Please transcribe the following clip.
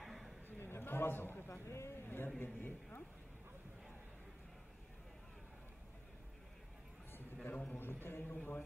Il a 3 ans. Il vient de gagner. C'est étalon dont je Bois.